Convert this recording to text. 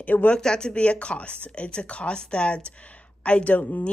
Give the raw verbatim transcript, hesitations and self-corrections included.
It worked out to be a cost. It's a cost that I don't need.